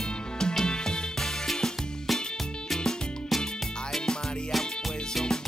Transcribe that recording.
Ay, María, pues son.